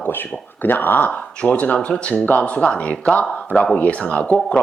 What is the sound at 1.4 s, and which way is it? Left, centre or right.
Speech, left.